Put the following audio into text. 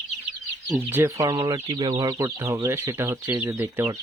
যে ফর্মুলাটি ব্যবহার করতে হবে সেটা হচ্ছে এই যে দেখতে পাচ্ছেন।